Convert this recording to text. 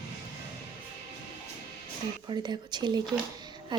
তারপরে দেখো ছেলেকে।